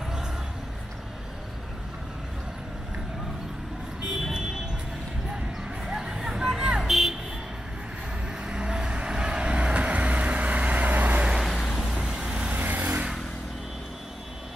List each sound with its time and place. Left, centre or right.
5.9 s hubbub: centre
6.8 s a sound: centre
8.5 s vehicle: centre; by 11.2 s right
11.3 s vehicle: centre
12.0 s vehicle: centre
12.5 s vehicle: right